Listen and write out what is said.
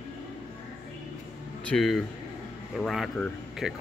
to the rocker kick.